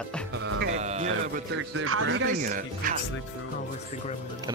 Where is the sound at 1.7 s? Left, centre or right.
Right.